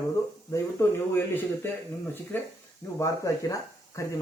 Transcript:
ದಯವಿಟ್ಟು ನೀವು ಎಲ್ಲಿ ಸಿಗುತ್ತೆ, ನಿಮ್ಮ ಸಿಕ್ಕರೆ ನೀವು ಭಾರತದ ಅಕ್ಕಿನ ಖರೀದಿ.